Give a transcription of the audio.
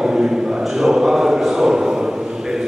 Ma ci sono altre persone, penso.